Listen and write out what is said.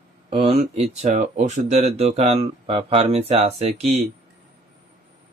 উন ইচ্ছা ওষুধের দোকান বা ফার্মেসি আছে কি?